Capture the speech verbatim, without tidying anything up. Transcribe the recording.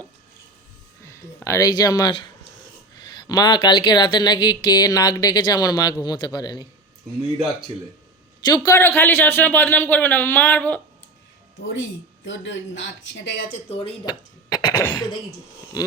আর এই যে আমার মা, কালকে রাতে নাকি কে নাক ডেকেছে, আমার মা ঘুমোতে পারেনি। তুমি ডাকছিলে। চুপ করো, খালি সবসময় বদনাম করবে না, মারবো। তোরই তোর ওই নাক ছেঁটে গেছে, তোরই ডাকছে, তো দেখেছি।